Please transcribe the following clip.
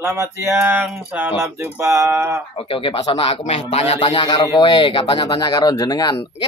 Selamat siang, salam jumpa. Oke, Pak Sono, aku meh tanya-tanya karo kowe, tanya-tanya karo jenengan. Iki.